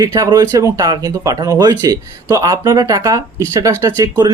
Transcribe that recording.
ঠিকঠাক রয়েছে এবং টাকা কিন্তু পাঠানো হয়েছে। তো আপনারা টাকা স্ট্যাটাসটা চেক করে।